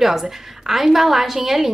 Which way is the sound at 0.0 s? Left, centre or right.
Centre.